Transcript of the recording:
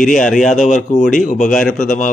തീരെ അറിയാത്തവർക്ക് കൂടി ഉപകാരപ്രദമാകും.